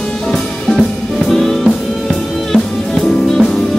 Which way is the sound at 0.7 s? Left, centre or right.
Centre.